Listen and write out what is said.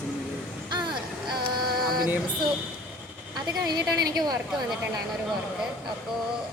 So അത് കഴിഞ്ഞിട്ടാണ് എനിക്ക് വർക്ക് വന്നിട്ടുണ്ടായിരുന്ന ഒരു വർക്ക്. അപ്പോൾ.